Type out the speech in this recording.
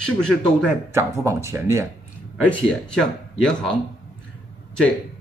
是不是都在涨幅榜前列？而且像银行这。